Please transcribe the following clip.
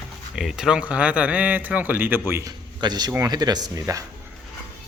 예, 트렁크 하단에 트렁크 lid V까지 시공을 해드렸습니다.